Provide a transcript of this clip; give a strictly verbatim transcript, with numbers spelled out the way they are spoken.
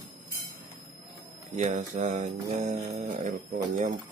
Biasanya elbow-nya.